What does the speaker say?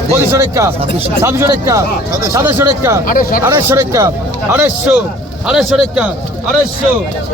2500 টাকা, 2600 টাকা, 2700 টাকা, 2800 টাকা, 250, 250 টাকা, 250।